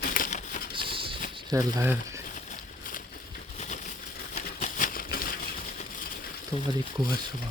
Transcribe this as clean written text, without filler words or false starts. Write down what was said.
Seller. Tobadi kuha.